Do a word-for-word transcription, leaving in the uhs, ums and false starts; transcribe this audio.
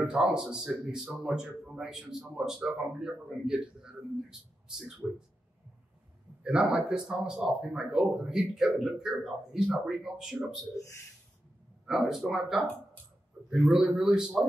Thomas has sent me so much information, so much stuff. I'm never gonna get to that in the next six weeks. And I might piss Thomas off. He might go, he, Kevin doesn't care about me. He's not reading all the shit I'm sending. No, I just don't have time. I've been really, really slow.